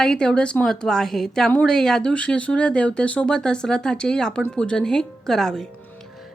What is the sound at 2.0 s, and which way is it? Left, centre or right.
A woman's voice, left.